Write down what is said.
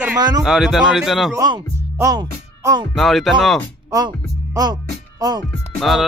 Hermano. No, ahorita no, ahorita no. No, ahorita no. No, no.